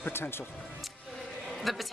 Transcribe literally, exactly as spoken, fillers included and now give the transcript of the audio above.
Potential. The potential.